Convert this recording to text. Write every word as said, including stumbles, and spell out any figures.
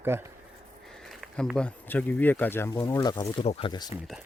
그러니까 한번 저기 위에까지 한번 올라가 보도록 하겠습니다.